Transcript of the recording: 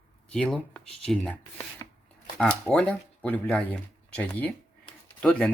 Тіло щільне. А Оля полюбляє чаї, то для